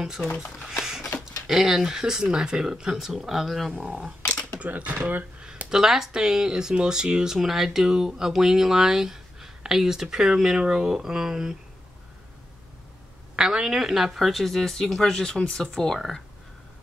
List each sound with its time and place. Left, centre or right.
0.2 s speech: left
0.7 s a sound: centre
1.9 s speech: centre
4.6 s speech: right
5.7 s speech: centre
7.3 s speech: centre
13.4 s speech: centre